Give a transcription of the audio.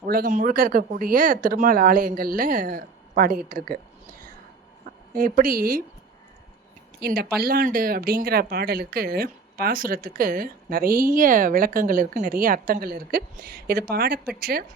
உலகம் முழுக்க இருக்கக்கூடிய திருமால் ஆலயங்களில் பாடிக்கிட்டு இருக்கு. இப்படி இந்த பல்லாண்டு அப்படிங்கிற பாடலுக்கு, பாசுரத்துக்கு நிறைய விளக்கங்கள் இருக்குது, நிறைய அர்த்தங்கள் இருக்குது. இது பாடப்பெற்ற.